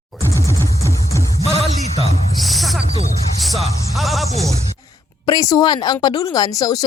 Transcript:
Balita sakto sa hapon. Prisuhan ang padulngan sa usa.